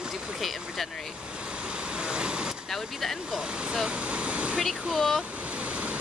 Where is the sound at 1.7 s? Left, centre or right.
Right.